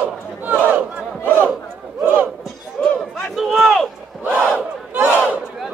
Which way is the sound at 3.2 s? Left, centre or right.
Centre.